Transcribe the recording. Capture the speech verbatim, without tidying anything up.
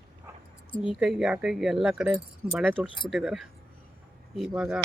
ಈ ಕೈಗೆ ಆ ಕೈಗೆ ಎಲ್ಲ ಕಡೆ ಬಳೆ ತೊಡಿಸ್ಬಿಟ್ಟಿದ್ದಾರೆ ಇವಾಗ.